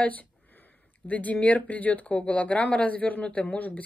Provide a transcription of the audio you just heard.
Дадимер придет, кого голограмма развернутая, может быть,